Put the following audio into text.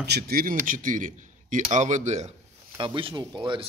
4 на 4 и АВД. Обычно у Polaris.